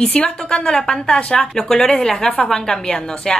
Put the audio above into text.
Y si vas tocando la pantalla, los colores de las gafas van cambiando. O sea,